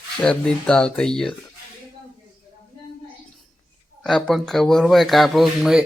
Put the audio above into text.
શરદી તાવ થઈ ગયો. આપણને ખબર હોય કે આપણો.